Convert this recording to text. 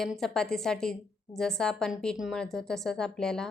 चपातीसाठी जसं आपण पीठ मळतो तसंच आपल्याला.